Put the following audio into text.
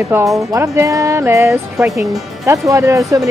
Nepal. One of them is trekking. That's why there are so many.